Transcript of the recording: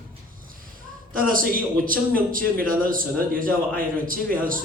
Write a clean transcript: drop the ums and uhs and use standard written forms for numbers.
따라서 이 5,000명쯤이라는 수는 여자와 아이를 제외한.